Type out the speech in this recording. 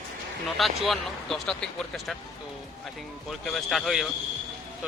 9:54, 10টার থেকে পরীক্ষা স্টার্ট। তো I think পরীক্ষা এবার স্টার্ট হয়ে যাবে। তো।